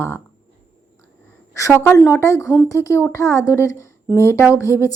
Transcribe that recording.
সকাল 9টায় ঘুম থেকে ওঠা আদরের মেয়েটাও ভেবেছে।